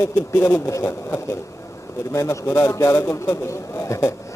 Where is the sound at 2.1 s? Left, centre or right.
Left.